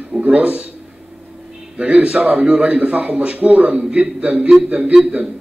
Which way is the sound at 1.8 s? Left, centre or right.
Right.